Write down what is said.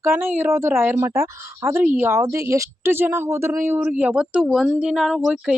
ಪಕ್ಕನೇ ಇರೋದು ರಾಯರ ಮಠ. ಆದರೂ ಯಾವುದೇ ಎಷ್ಟು ಜನ ಹೋದ್ರೂ ಇವ್ರಿಗೆ ಯಾವತ್ತೂ ಒಂದಿನಾನು ಹೋಗಿ ಕೈ.